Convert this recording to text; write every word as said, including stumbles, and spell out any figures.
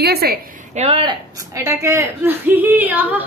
ঠিক আছে, এবার এটাকে।